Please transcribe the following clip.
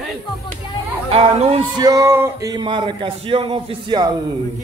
Anuncio y marcación oficial.